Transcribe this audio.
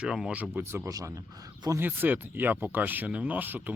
Може бути за бажанням. Фунгіцид я поки що не вношу, тому.